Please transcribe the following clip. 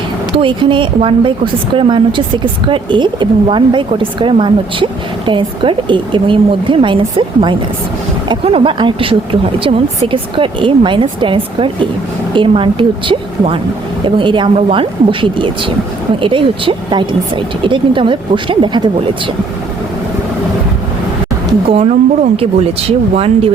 তো এখানে one by cos স্কোয়ারের মান হচ্ছে সেক স্কোয়ার এ এবং one by cot স্কোয়ারের মান হচ্ছে ট্যান স্কোয়ার এ এবং এর মধ্যে মাইনাসের মাইনাস। এখন আবার আরেকটা সূত্র হয়, যেমন sec square A minus tan square A, এর মানটি হচ্ছে ওয়ান এবং এর আমরা ওয়ান বসিয়ে দিয়েছি এবং এটাই হচ্ছে right hand side. এটাই কিন্তু আমাদের প্রশ্নে দেখাতে বলেছে। গ নম্বর অঙ্কে বলেছে ওয়ান।